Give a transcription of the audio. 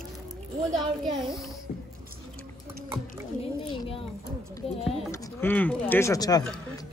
वो और क्या है? टेस्ट अच्छा है।